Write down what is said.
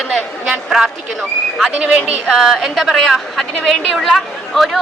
എന്ന് ഞാൻ പ്രാർത്ഥിക്കുന്നു. അതിനുവേണ്ടി എന്താ പറയുക, അതിനുവേണ്ടിയുള്ള ഒരു